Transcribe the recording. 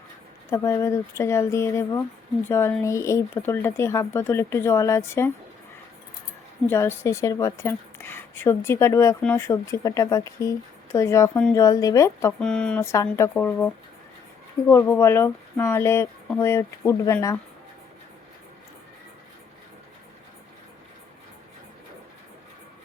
তারপর এবার দুধটা জল দিয়ে দেবো। জল নেই এই বোতলটাতে, হাফ বোতল একটু জল আছে, জল শেষের পথে। সবজি কাটবো, এখনও সবজি কাটা বাকি। তো যখন জল দেবে তখন স্নানটা করব। কী করবো বলো, নাহলে হয়ে উঠবে না।